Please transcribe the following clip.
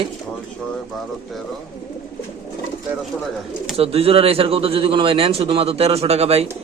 6 6 12 13, 1300 টাকা। সো দুই জোড়া রেসার কবুতর যদি কোনো ভাই নেন শুধুমাত্র 1300 টাকা ভাই।